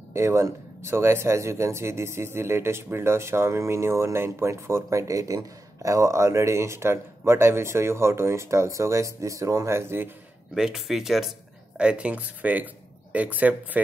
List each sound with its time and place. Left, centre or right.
0.1 s speech: right
10.5 s speech: centre